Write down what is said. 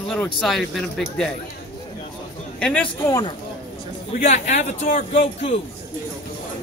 A little excited, been a big day. In this corner, we got Avatar Goku.